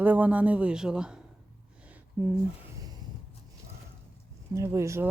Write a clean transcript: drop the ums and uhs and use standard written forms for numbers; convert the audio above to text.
Але вона не вижила. Не вижила.